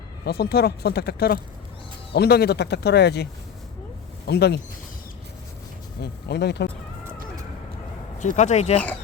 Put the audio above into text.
어, 손 털어. 손 탁탁 털어. 엉덩이도 탁탁 털어야지. 엉덩이. 응, 엉덩이 털. 저기 가자 이제.